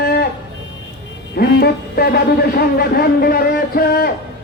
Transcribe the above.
হিন্দুত্ববাদী যে সংগঠনগুলো রয়েছে,